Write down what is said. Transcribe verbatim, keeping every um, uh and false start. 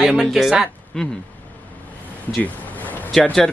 Diamond के साथ। हम्म जी, चार चार।